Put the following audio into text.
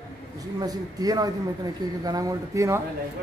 Washing machine තියෙනවා. ඉතින් මෙතන එක එක ගණන් වලට තියෙනවා.